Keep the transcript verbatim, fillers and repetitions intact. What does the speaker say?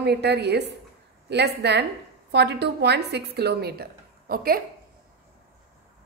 Meter is less than forty-two point six kilometer. Okay.